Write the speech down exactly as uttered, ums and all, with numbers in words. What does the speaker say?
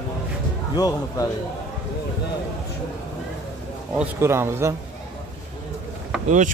Yo'qmi пробег? Hozir ko'ramiz-da. Uch.